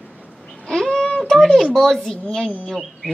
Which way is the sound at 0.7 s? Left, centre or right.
Centre.